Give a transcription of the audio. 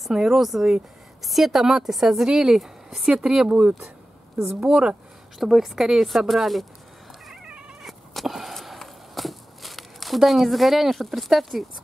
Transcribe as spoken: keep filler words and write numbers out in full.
Розовые. Все томаты созрели, все требуют сбора, чтобы их скорее собрали. Куда ни заглянешь, вот представьте,